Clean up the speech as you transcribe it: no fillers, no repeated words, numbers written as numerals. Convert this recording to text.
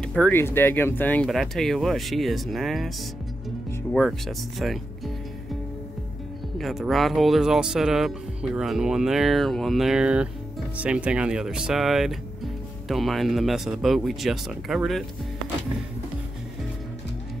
The prettiest dadgum thing, but I tell you what, she is nice. She works, that's the thing. Got the rod holders all set up. We run one there, one there. Same thing on the other side. Don't mind the mess of the boat, we just uncovered it.